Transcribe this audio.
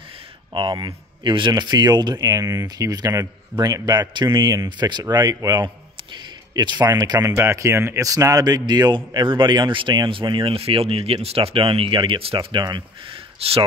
It was in the field and he was going to bring it back to me and fix it right. Well, it's finally coming back in. It's not a big deal. Everybody understands when you're in the field and you're getting stuff done, you got to get stuff done. So.